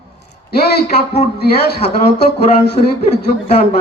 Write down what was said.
এই কাপড় দিয়ে সাধারণত কোরআন শরীফের যোগদান।